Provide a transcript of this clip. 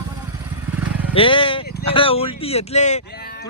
ए अरे, उलटी घेतले.